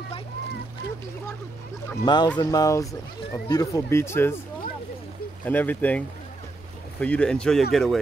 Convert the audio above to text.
Miles and miles of beautiful beaches and everything for you to enjoy your getaway.